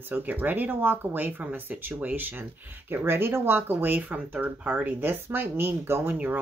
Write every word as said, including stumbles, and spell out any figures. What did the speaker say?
So get ready to walk away from a situation. Get ready to walk away from third party. This might mean going your